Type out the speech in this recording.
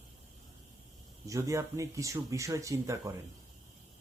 যদি আপনি কিছু বিষয় চিন্তা করেন।